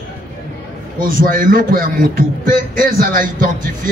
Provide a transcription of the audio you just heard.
Kozwa eloko ya motu mpe ezala identifié.